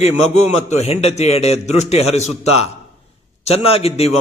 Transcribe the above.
ಮಗು ಮತ್ತು ಹೆಂಡತಿಯೆಡೆ ದೃಷ್ಟಿ ಹರಿಸುತ್ತಾ, ಚೆನ್ನಾಗಿದ್ದೀವ.